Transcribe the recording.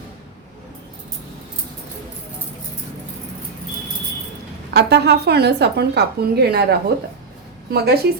आता हा फणस आपण कापून घेणार आहोत. मगाशी.